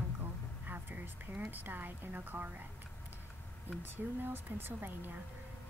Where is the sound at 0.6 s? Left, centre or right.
Right.